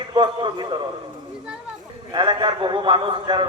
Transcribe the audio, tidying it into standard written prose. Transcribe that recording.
বস্ত্র বিতরণ। এলাকার বহু মানুষ যারা।